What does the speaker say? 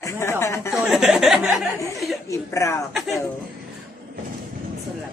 เมืองดอกเมืองต้น อิ่มปรอกเออ ส่วนละ